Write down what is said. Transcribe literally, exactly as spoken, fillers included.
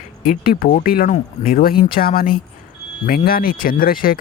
ఇట్టి పోటీలను నిర్వహించామని మెంగాని చంద్రశేఖర్.